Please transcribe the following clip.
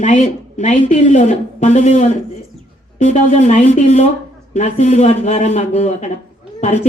19లో 2019లో నర్సింహులు గారి ద్వారా మాకు అక్కడ పరిచయం.